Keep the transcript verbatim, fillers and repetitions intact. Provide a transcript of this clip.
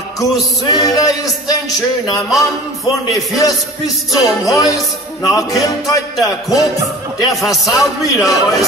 Markus Söder ist ein schöner Mann, von de Füß bis zum Hals. Na kommt halt der Kopf, der versaut wieder alles.